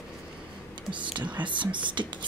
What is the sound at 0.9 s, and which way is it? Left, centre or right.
Whispering, right.